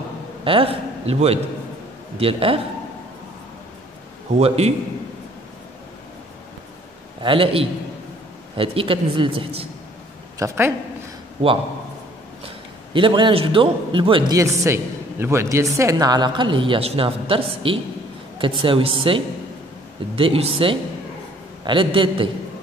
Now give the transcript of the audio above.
R، البعد ديال R هو U على I، هاد I كتنزل لتحت، متفقين؟ و الا بغينا نجبدو البعد ديال C، البعد ديال C عندنا علاقة اللي هي شفناها في الدرس، I كتساوي C dUC على dt.